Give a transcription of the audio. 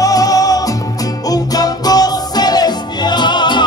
Un canto celestial.